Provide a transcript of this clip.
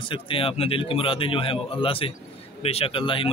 सकते हैं अपने दिल की मुरादें जो हैं वो अल्लाह से, बेशक अल्लाह ही।